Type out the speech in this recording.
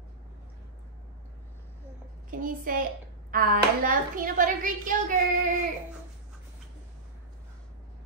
Can you say, I love peanut butter Greek yogurt?